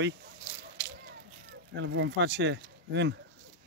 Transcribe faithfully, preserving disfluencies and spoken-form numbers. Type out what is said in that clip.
Îl vom face în